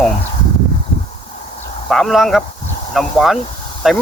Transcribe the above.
สามลังครับน้ำหวานเต็ม